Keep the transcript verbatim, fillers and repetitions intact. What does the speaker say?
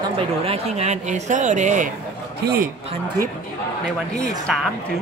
ต้องไปดูได้ที่งาน Acer Day ที่พันทิปในวันที่ สามถึง